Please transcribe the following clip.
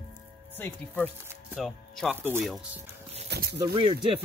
Safety first, so chalk the wheels. The rear diff